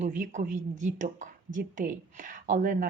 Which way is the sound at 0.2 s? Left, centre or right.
Right.